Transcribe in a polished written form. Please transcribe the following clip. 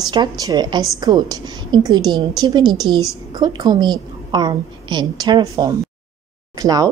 Infrastructure as code, including Kubernetes, CodeCommit, ARM, and Terraform. Cloud.